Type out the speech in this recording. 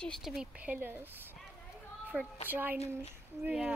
Used to be pillars for Dynam's room. Yeah.